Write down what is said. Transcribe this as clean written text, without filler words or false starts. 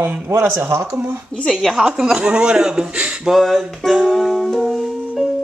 What I said, Hakama? You said Yahakama. Whatever. But.